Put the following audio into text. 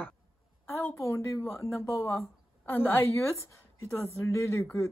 I opened only one, number one, and I used it was really good.